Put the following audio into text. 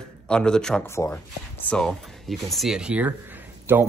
under the trunk floor. So you can see it here. Don't